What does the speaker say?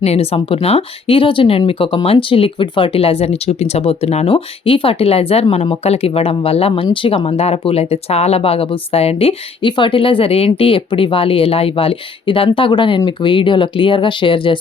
నేను సంపూర్ణ. ఈరోజు నేను మీకు ఒక మంచి లిక్విడ్ ఫర్టిలైజర్ని చూపించబోతున్నాను. ఈ ఫర్టిలైజర్ మన మొక్కలకి ఇవ్వడం వల్ల మంచిగా మందార పూలు అయితే చాలా బాగా పూస్తాయండి. ఈ ఫర్టిలైజర్ ఏంటి, ఎప్పుడు ఇవ్వాలి, ఎలా ఇవ్వాలి, ఇదంతా కూడా నేను మీకు వీడియోలో క్లియర్గా షేర్ చేస్తాను.